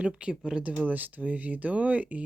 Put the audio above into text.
Залюбки передивилась твоє відео і.